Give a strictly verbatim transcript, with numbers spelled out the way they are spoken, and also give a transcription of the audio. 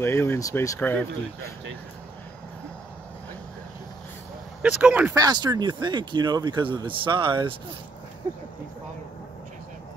The alien spacecraft. It's going faster than you think, you know, because of its size.